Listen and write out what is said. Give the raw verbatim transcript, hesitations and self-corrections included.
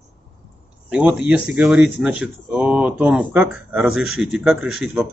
И вот если говорить, значит, о том, как разрешить и как решить вопрос.